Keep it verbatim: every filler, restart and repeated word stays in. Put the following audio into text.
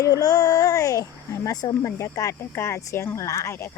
อยู่เลย ให้มาชมบรรยากาศเด้อค่ะเชียงรายเด้อค่ะ.